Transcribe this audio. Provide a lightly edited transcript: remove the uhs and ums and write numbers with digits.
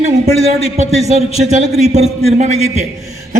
Hubballi Dharwad 25,000 rickshaw ಚಾಲಕರು ಈ ಪರಿಸ್ಥಿತಿ ನಿರ್ಮಾಣ ಆಗೈತೆ.